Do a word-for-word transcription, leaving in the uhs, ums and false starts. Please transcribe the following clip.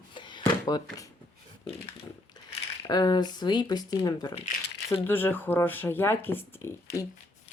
От. Е, свої постійно беру. Це дуже хороша якість і.